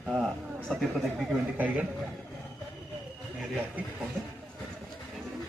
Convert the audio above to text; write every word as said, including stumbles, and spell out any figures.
ആ, സത്യപ്രതിജ്ഞയ്ക്ക് വേണ്ടി കൈകൾ നേരെയാക്കി കൊണ്ട്.